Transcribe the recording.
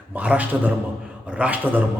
महाराष्ट्र धर्म, राष्ट्रधर्म.